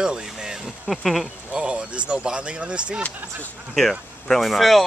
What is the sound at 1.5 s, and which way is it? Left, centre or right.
Speech, centre.